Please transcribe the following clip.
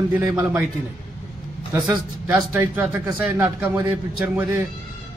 दिलं मला माहिती नाही. तसंच त्याच टाईपचं आता कसं आहे, नाटकामध्ये, पिक्चरमध्ये.